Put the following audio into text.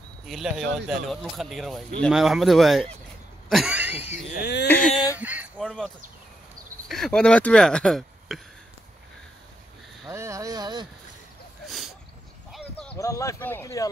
Ilaahay oo daali waa dhulkan dhigira waay. Ma wax ma waaye. Waa dhamaatay. Waa dhamaatay miya? Haye haye haye. Waraa life kaliya.